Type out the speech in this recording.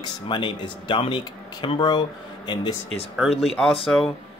My name is Dominique Kimbrough, and this is Eardley also.